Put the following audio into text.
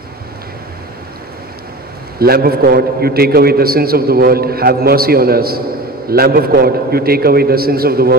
Lamb of God, you take away the sins of the world, have mercy on us. Lamb of God, you take away the sins of the world.